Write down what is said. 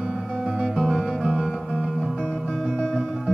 (no speech)